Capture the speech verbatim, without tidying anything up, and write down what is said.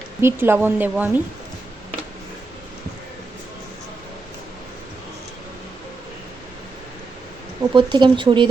Bit লবণ দেবো আমি। উপর থেকে আমি ছড়িয়ে।